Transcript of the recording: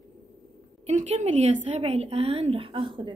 نكمل يا سابع. الآن راح أخذ.